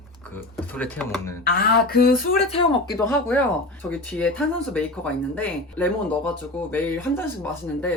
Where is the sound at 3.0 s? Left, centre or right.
Centre.